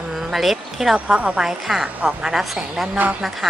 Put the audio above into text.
เมล็ดที่เราเพาะเอาไว้ค่ะ ออกมารับแสงด้านนอกนะคะ